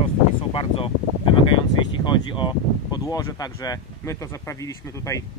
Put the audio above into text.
Czosnki są bardzo wymagające, jeśli chodzi o podłoże, także my to zaprawiliśmy tutaj.